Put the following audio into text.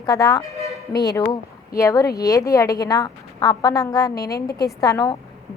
కదా. మీరు ఎవరు ఏది అడిగినా అప్పనంగా నేనెందుకు ఇస్తాను?